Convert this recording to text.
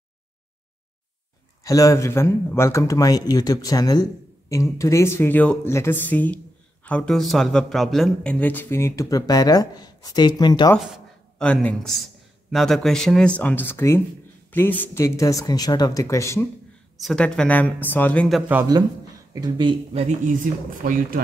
Hello everyone, welcome to my YouTube channel. In today's video, let us see how to solve a problem in which we need to prepare a statement of earnings. Now the question is on the screen. Please take the screenshot of the question so that when I am solving the problem, it will be very easy for you to